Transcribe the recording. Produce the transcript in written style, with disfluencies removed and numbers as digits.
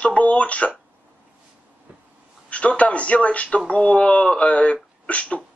Чтобы лучше? Что там сделать, чтобы